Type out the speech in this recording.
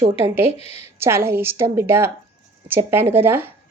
చోటంటే చాలా ఇష్టం బిడ్డ. చెప్పాను కదా.